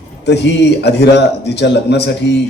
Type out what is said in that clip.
तर ही अधिरा जिच्या लग्नासाठी.